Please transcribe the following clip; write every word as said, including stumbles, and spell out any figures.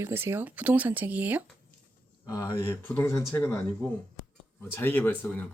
읽으세요? 부동산 책이에요? 아, 예. 부동산 책은 아니고 어, 자기계발서 그냥.